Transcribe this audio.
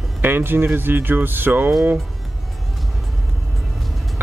Engine residue, so.